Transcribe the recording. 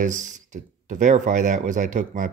To verify that was I took my